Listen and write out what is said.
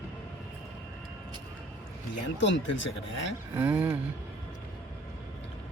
ఎంత ఉంది తెలుసు ఇక్కడ?